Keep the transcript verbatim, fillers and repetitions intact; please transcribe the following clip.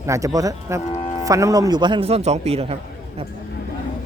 น่าจะพอนะฟันน้ำนมอยู่ประมาณส้นสองปีแล้วครับครับ